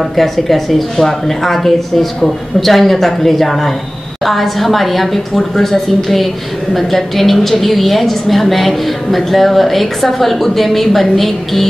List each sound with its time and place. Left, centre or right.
0.1 s a woman's voice: centre